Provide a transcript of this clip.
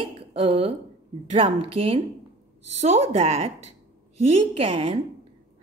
A drumkin so that he can.